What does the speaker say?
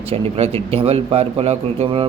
ప్రతి డెవల్ పారిపోలా కుటుంబంలో.